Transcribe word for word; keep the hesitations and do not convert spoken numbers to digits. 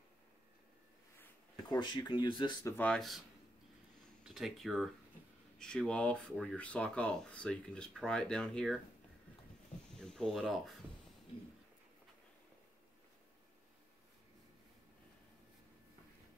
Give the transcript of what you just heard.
Of course, you can use this device to take your shoe off or your sock off. So you can just pry it down here and pull it off.